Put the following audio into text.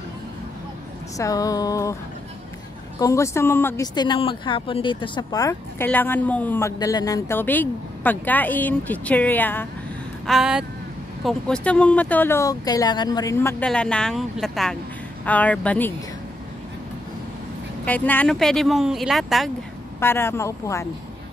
So, kung gusto mo mag-stay ng maghapon dito sa park, kailangan mong magdala ng tubig, pagkain, chichirya, at kung gusto mong matulog, kailangan mo rin magdala ng latag or banig. Kahit na ano pwede mong ilatag para maupuhan.